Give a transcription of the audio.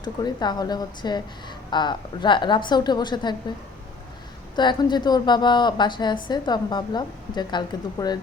করি তাহলে হচ্ছে রাফসা উঠে বসে থাকবে। তো এখন যেহেতু ওর বাবা বাসায় আছে, তো আমি ভাবলাম যে কালকে দুপুরের।